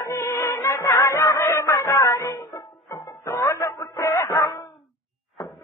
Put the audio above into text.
नचाया है मदारी, डोल उठे हम।